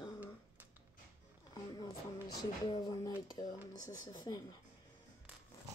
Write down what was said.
I don't know if I'm gonna sleep here overnight though. This is the thing.